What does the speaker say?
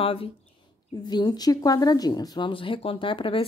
20 quadradinhos. Vamos recontar para ver.